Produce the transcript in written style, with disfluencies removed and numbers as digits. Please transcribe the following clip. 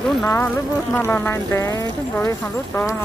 Lúc nó là lại để cái gọi họ lúc đó.